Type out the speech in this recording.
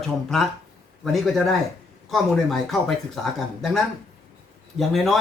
ชมพระ วันนี้ก็จะได้ข้อมูลใหม่ๆเข้าไปศึกษากัน ดังนั้น อย่างน้อย